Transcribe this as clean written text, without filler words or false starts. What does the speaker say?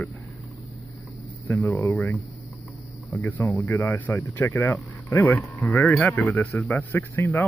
Thin little O-ring. I'll get someone with good eyesight to check it out. But anyway, I'm very happy with this. It's about $16.